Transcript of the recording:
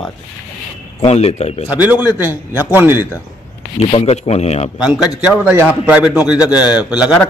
बात है। कौन लेता है पैसा? सभी लोग लेते हैं, यहाँ कौन नहीं लेता? ये पंकज कौन है यहाँ पे? पंकज क्या होता है, यहाँ पे प्राइवेट नौकरी तक लगा रखा।